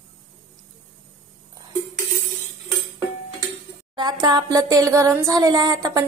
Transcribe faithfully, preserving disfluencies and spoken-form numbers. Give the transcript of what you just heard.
आता आपलं तेल गरम झालेलं आहे. आता आपण.